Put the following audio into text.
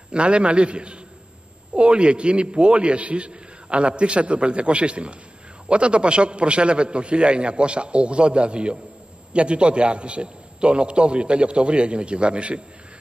Να λέμε αλήθειες. Όλοι εκείνοι που όλοι εσείς αναπτύξατε το πολιτικό σύστημα. Όταν το ΠΑΣΟΚ προσέλαβε το 1982, γιατί τότε άρχισε, τον Οκτώβριο, τέλειο Οκτωβρίου έγινε κυβέρνηση,